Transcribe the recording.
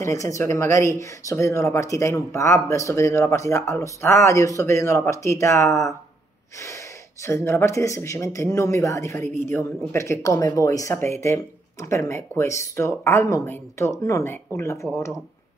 Nel senso che magari sto vedendo la partita in un pub, sto vedendo la partita allo stadio, sto vedendo la partita e semplicemente non mi va di fare i video, perché come voi sapete, per me questo al momento non è un lavoro.